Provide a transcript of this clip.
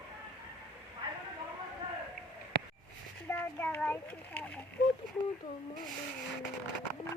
দাদা।